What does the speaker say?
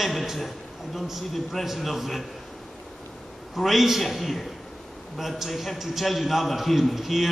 But I don't see the president of Croatia here. But I have to tell you now that he is not here.